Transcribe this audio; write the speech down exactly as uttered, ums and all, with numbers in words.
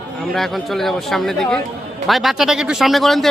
আমরা এখন চলে যাব সামনের দিকে। ভাই, বাচ্চাটাকে একটু সামনে করেন তো।